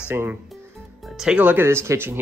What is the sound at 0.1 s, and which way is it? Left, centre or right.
Speech, centre.